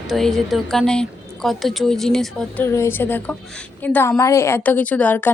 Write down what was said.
তো এই যে দোকানে কত জিনিসপত্র রয়েছে দেখো, কিন্তু আমার এত কিছু দরকার।